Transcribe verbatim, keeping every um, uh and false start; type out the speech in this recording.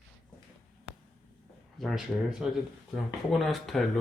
화장실 사이즈도 있고요. 포근한 스타일로.